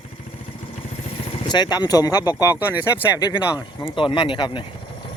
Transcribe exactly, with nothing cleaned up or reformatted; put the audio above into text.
ใส่ตำสมครับบักกอกต้นนี้แซ่บๆเด้พี่น้องมองต้นมันนี่ครับนี่